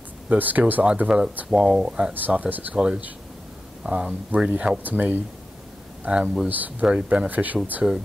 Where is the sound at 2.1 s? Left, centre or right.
Right.